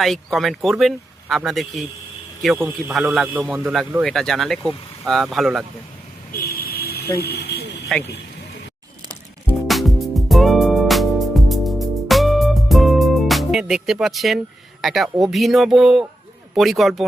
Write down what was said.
Like comment করবেন। আপনাদের কীরকম কি ভালো লাগলো মন্দ লাগলো এটা জানালে খুব ভালো লাগবে। Thank you. Thank you. দেখতে পাচ্ছেন একটা অভিনব পরিকল্পনা।